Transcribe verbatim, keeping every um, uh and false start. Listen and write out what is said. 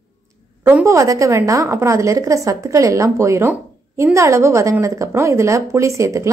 ரொம்ப வதக்க வேண்டாம், அப்புறம் அதில் இருக்கிற சத்துக்கள் எல்லாம் போயிடும். இந்த அளவு வதங்கினதுக்கப்புறம் இதில் புளி சேர்த்துக்கலாம்.